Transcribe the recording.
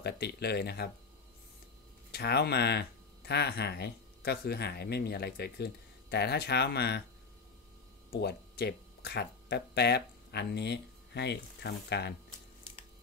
กติเลยนะครับ เช้ามาถ้าหายก็คือหายไม่มีอะไรเกิดขึ้น แต่ถ้าเช้ามา ปวดเจ็บขัดแป๊บๆอันนี้ให้ทำการ